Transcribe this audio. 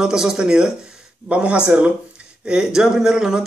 Notas sostenidas. Vamos a hacerlo. Lleva primero la nota.